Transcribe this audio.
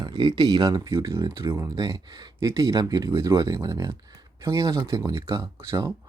1대2라는 비율이 눈에 들어오는데 1대2라는 비율이 왜 들어와야 되는 거냐면 평행한 상태인 거니까, 그죠?